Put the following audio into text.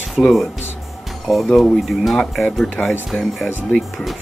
Fluids, although we do not advertise them as leakproof.